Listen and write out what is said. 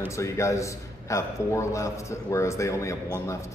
And so you guys have 4 left, whereas they only have 1 left.